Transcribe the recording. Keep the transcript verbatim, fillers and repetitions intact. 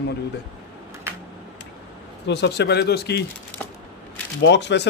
मौजूद है। तो सबसे पहले तो इसकी बॉक्स वैसे।